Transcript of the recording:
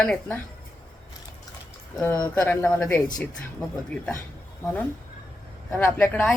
आहेत ना, करणला मला द्यायची आहेत भगवद्गीता म्हणून, कारण आपल्याकडं आहे.